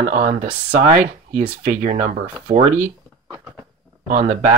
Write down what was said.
On the side, he is figure number 40. On the back,